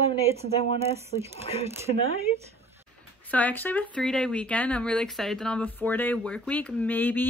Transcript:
Lemonade since I want to sleep good tonight. So I actually have a 3-day weekend. I'm really excited that I'll have a 4-day work week. Maybe.